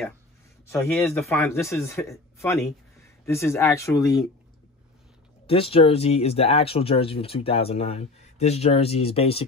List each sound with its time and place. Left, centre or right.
0.7 s speech: centre
5.5 s speech: left